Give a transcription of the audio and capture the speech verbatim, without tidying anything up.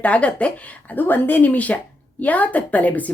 ಆಗತ್ತೆ, ಅದು ಒಂದೇ ನಿಮಿಷ. ಯಾತಕ್ಕೆ ತಲೆ ಬಿಸಿ.